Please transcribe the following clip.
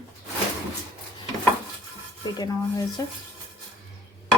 বেটে নেওয়া হয়েছে।